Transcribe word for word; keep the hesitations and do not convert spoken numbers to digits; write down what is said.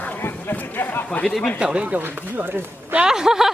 ข่อยเป็นไอ้วิ่งเจ้าได้เจ้าเชื่อได้ จ้า